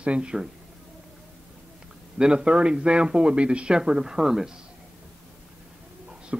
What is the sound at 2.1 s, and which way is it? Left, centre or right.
Speech, centre.